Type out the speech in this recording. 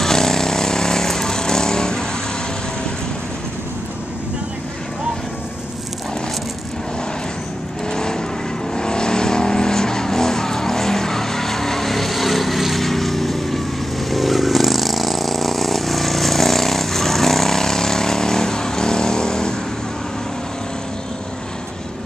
(no speech)